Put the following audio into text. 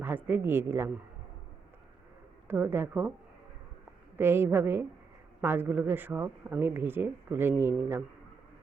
ভাজতে দিয়ে দিলাম। তো দেখো, তো এইভাবে মাছগুলোকে সব আমি ভেজে তুলে নিয়ে নিলাম।